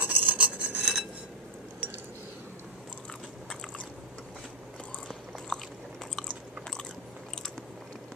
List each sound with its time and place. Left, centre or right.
0.0 s a sound: right
0.4 s filing: right
5.5 s biting: centre